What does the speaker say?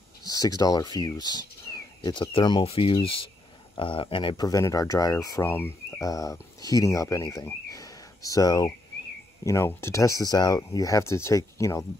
$6 fuse. It's a thermofuse, and it prevented our dryer from heating up anything. So, you know, to test this out, you have to take, you know,